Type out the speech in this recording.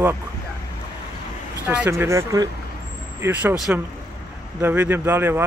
Ovako, što ste mi rekli, išao sam da vidim da li je